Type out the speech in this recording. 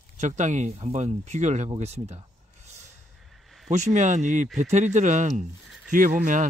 적당히 한번 비교를 해 보겠습니다. 보시면 이 배터리들은 뒤에 보면